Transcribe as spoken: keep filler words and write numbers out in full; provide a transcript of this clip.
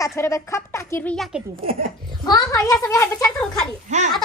छोड़बै खपटा की रुइया के देबै। हां हां, यह सब यह विचार करू खाली। हां।